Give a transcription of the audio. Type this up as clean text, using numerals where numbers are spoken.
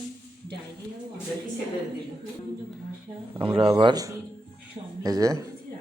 আমরা আবার এই যে।